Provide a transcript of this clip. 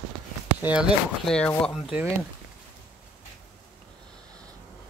See a little clearer what I'm doing.